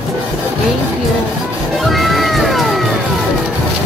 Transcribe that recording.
Thank you.